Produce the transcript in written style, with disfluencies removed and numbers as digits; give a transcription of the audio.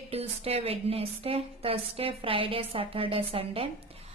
Tuesday, Wednesday, Thursday, Friday, Saturday, Sunday.